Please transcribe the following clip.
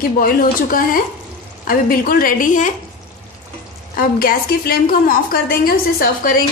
कि बॉईल हो चुका है, अभी बिल्कुल रेडी है। अब गैस की फ्लेम को हम ऑफ कर देंगे, उसे सर्व करेंगे।